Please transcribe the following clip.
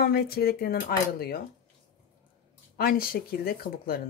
Ve çekirdeklerinden ayrılıyor. Aynı şekilde kabuklarından.